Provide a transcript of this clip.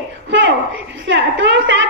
हो, तो साप.